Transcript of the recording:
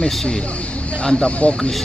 Άμεση ανταπόκριση.